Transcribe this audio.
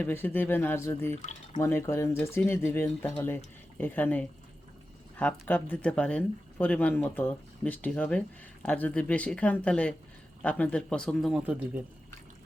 বেশি দেবেন। আর যদি মনে করেন যে চিনি দিবেন তাহলে এখানে হাফ কাপ দিতে পারেন, পরিমাণ মতো মিষ্টি হবে। আর যদি বেশি খান তাহলে আপনাদের পছন্দ মতো দিবেন।